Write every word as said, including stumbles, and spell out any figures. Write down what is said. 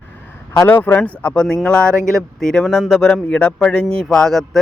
Hello friends, അപ്പോൾ നിങ്ങളാരെങ്കിലും തിരുവനന്തപുരം ഇടപ്പഴിഞ്ഞി ഭാഗത്ത്.